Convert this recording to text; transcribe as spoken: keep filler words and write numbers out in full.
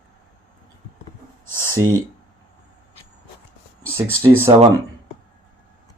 C. Sixty seven.